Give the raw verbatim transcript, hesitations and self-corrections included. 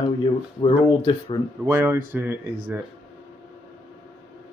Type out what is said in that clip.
You, we're all different. The way I see it is that.